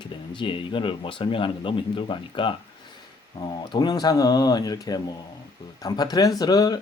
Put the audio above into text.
되는지 이거를 뭐 설명하는 건 너무 힘들고 하니까 동영상은 이렇게 뭐 그 단파 트랜스를